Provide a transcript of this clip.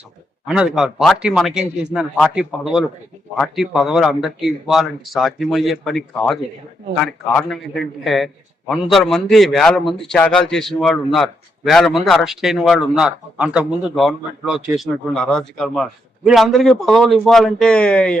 అన్నది కాదు. పార్టీ మనకేం చేసిందని పార్టీ పదవులు అందరికీ ఇవ్వాలంటే సాధ్యమయ్యే పని కాదు. దానికి కారణం ఏంటంటే వందల మంది, వేల మంది త్యాగాలు చేసిన వాళ్ళు ఉన్నారు, వేల మంది అరెస్ట్ అయిన వాళ్ళు ఉన్నారు. అంతకుముందు గవర్నమెంట్ లో చేసినటువంటి అరాచకాలు, వీళ్ళందరికీ పదవులు ఇవ్వాలంటే.